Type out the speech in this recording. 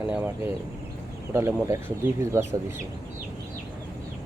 আমাকে টোটালে মোট 102 পিস বাচ্চা দিছে।